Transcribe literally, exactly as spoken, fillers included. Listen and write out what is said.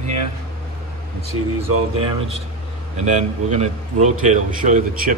Here, you can see these all damaged. And then we're gonna rotate it. We'll show you the chip.